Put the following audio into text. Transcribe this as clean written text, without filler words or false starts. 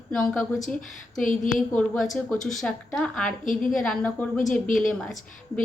লঙ্কা কুচি, তো এই দিয়েই করবো আজকে কচুর শাকটা। আর এইদিকে রান্না করবো যে বেলে মাছ।